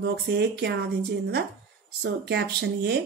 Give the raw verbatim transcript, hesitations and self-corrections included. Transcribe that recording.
Box എക്കാണ് ആദ്യം ചെയ്യുന്നത്. So caption A.